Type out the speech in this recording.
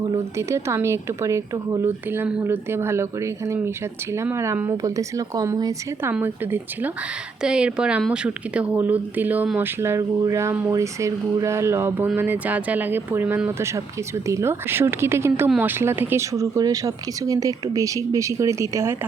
হলুদ দিতে, তো আমি একটু পরে একটু হলুদ দিলাম। হলুদ দিয়ে ভালো করে এখানে মিশাচ্ছিলাম। আর আম্মু বলতেছিল কম হয়েছে, তো আম্মু একটু দিচ্ছিল। তো এরপর আম্মু শুটকিতে হলুদ দিল, মশলার গুঁড়া, মরিচের গুঁড়া, লবণ, মানে যা যা লাগে পরিমাণ মতো সব কিছু দিল। শুটকিতে কিন্তু মশলা থেকে শুরু করে সব কিছু কিন্তু একটু বেশি বেশি করে দিতে হয়।